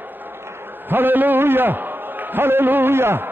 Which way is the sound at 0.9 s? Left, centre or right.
Right.